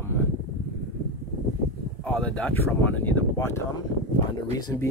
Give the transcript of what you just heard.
all of that from underneath the bottom. And the reason being